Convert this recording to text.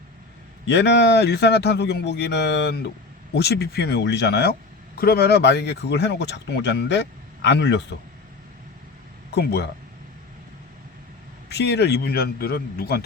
얘는 일산화탄소 경보기는 50 ppm에 울리잖아요. 그러면은 만약에 그걸 해놓고 작동을 잤는데 안 울렸어. 그건 뭐야? 피해를 입은 자들은 누구한테?